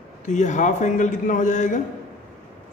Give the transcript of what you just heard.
तो ये half angle कितना हो जाएगा?